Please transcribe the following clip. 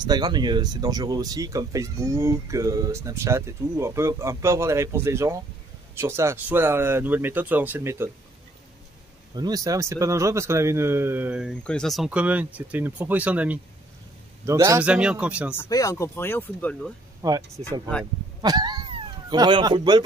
Instagram, c'est dangereux aussi, comme Facebook, Snapchat et tout. On peut avoir les réponses des gens sur ça, soit la nouvelle méthode, soit l'ancienne méthode. Nous, Instagram, c'est pas dangereux parce qu'on avait une connaissance en commun. C'était une proposition d'amis. Donc ça nous a mis en confiance. Après, on comprend rien au football, nous. Ouais, c'est ça le problème. On comprend rien au football.